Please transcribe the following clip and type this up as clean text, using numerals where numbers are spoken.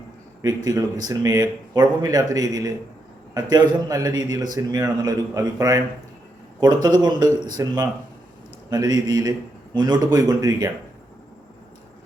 വ്യക്തികളും ഈ സിനിമയെ കുഴപ്പമില്ലാത്ത രീതിയിൽ അത്യാവശ്യം നല്ല രീതിയിലുള്ള സിനിമയാണെന്നുള്ളൊരു അഭിപ്രായം കൊടുത്തത് കൊണ്ട് സിനിമ നല്ല രീതിയിൽ മുന്നോട്ട് പോയിക്കൊണ്ടിരിക്കുകയാണ്.